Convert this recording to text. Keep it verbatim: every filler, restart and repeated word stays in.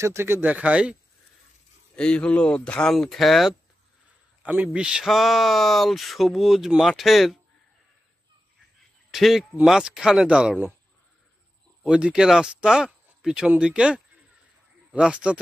থেকে দেখাই, এই হলো ধান ক্ষেত। আমি বিশাল সবুজ মাঠের ঠিক মাঝখানে দাঁড়ানো, ওইদিকে রাস্তা, পিছন দিকে রাস্তাতে।